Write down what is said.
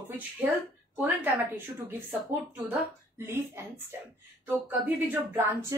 Which help collenchyma tissue to give support to the leaf and stem. तो कभी भी जो